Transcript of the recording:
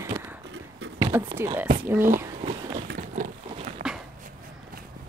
Let's do this, Yumi.